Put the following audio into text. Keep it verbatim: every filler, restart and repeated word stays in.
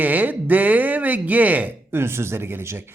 D ve G ünsüzleri gelecek.